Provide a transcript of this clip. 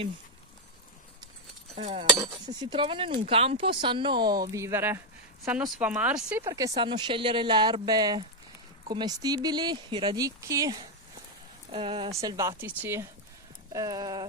Se si trovano in un campo sanno vivere, sanno sfamarsi perché sanno scegliere le erbe commestibili, i radicchi selvatici.